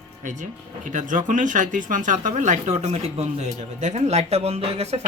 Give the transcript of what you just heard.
এই যে এটা যখনই 37.7 হবে লাইটটা অটোমেটিক বন্ধ হয়ে যাবে। দেখেন লাইটটা বন্ধ হয়ে গেছে।